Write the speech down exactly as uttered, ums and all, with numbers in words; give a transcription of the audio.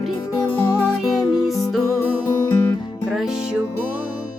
Рідне моє місто, кращого.